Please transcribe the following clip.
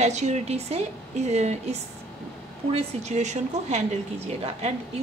Maturity से इस पूरे सिचुएशन को हैंडल कीजिएगा। And you.